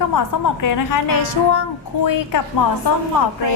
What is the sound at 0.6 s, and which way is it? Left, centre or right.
A woman's voice, left.